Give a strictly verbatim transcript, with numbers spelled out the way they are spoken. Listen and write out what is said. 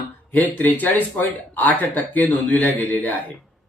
हे त्रेचाळीस पॉईंट आठ टक्के नोंदविल्या गेलेले आहे.